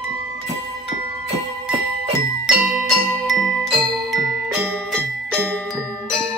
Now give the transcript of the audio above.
(no speech)